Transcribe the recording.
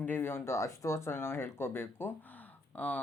ದೇವಿಯ ಒಂದು ಅಷ್ಟೋತ್ತರನ ನಾವು ಹೇಳ್ಕೋಬೇಕು.